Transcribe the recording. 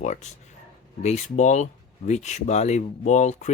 Sports: baseball, beach volleyball,